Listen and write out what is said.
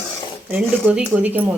2 கொதி கொதிக்கும் போது.